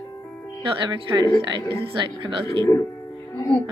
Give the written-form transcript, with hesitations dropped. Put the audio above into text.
Don't ever try this, guys. This is like promoting.